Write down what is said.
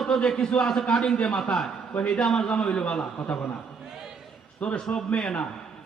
যে কিছু আছে কাটিং দিয়ে মাথায়, তো এটা আমার জামা হইলে বালা, কথা কোনা। তবে সব মেয়ে না।